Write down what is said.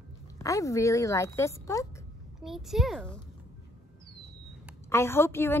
I really like this book. Me too. I hope you